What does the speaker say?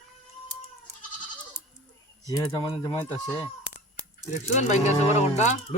যে জমানে জমাইতাছে। দেখছেন ভাঙ্গা আছে বড় ঘন্টা।